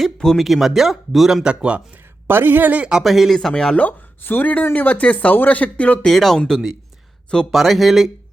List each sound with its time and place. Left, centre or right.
0.2 s speech: centre
0.4 s speech: centre
1.5 s speech: right
2.2 s speech: right
3.0 s speech: centre
3.3 s speech: centre
4.2 s speech: left
6.1 s speech: centre
7.5 s speech: centre